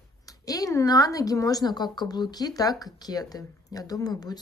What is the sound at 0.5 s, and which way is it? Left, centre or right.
A woman's voice, centre.